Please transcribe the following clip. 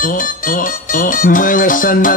Mueve esa.